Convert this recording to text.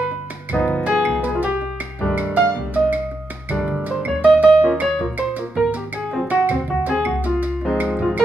(no speech)